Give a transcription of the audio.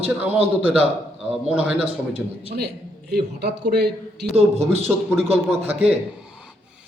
আমার অন্তত এটা মনে হয় না সমীচীন হচ্ছে। মানে এই হঠাৎ করে তো ভবিষ্যৎ পরিকল্পনা থাকে।